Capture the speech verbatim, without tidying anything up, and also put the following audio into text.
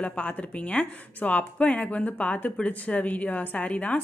பார்த்துருப்பீங்க. ஸோ அப்போ எனக்கு வந்து பார்த்து பிடிச்ச வீடியோ சாரீ தான்.